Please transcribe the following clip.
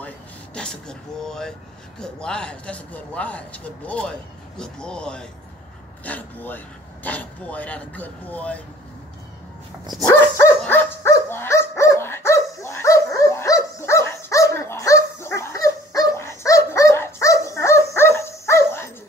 That's a good boy. Good watch. That's a good watch. Good boy. Good boy. That a boy. That a boy. That a good boy. Watch, watch, watch, watch, watch, watch, good watch, good watch, good watch, good watch, good watch, good watch, good watch.